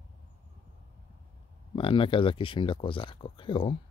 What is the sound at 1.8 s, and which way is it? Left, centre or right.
Speech, left.